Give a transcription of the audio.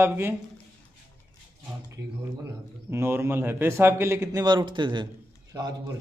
आपकी? हाँ ठीक, नॉर्मल है। नॉर्मल है। पेशाब के लिए कितनी बार उठते थे? 7 बार।